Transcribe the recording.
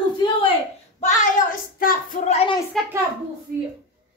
Buufiyo wey baayo, istakfurla, inaan iska kaa buufiyo.